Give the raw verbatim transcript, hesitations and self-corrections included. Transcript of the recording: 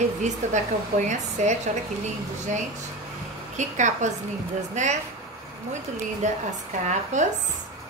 Revista da campanha sete, olha que lindo, gente. Que capas lindas, né? Muito linda as capas.